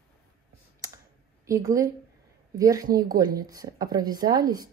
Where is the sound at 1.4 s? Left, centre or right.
Centre.